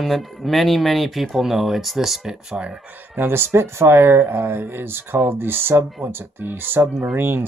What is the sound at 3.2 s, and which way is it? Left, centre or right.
Speech, right.